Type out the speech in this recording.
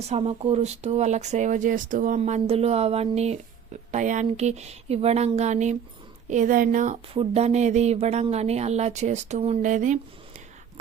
సమకూరుస్తూ వాళ్ళకి సేవ చేస్తూ ఆ మందులు అవన్నీ టయానికి ఇవ్వడం కానీ, ఏదైనా ఫుడ్ అనేది ఇవ్వడం కానీ అలా చేస్తూ ఉండేది.